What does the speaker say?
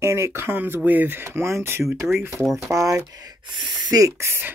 And it comes with 1, 2, 3, 4, 5, 6.